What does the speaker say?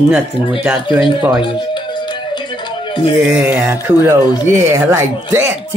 Nothing without your employees. Yeah, kudos. Yeah, like that.